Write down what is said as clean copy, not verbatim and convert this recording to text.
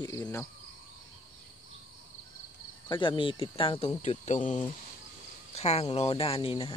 ที่อื่นเนาะ ก็จะมีติดตั้งตรงจุดตรง ข้างล้อด้านนี้นะคะ